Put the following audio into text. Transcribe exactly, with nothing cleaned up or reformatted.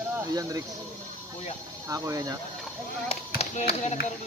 Ayan, Rix. Kuya. Ah, kuya niya. Kuya sila naglaro.